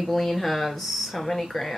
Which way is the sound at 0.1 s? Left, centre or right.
Centre.